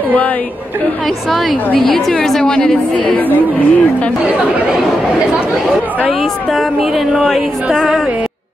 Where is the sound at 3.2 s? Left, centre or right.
Left.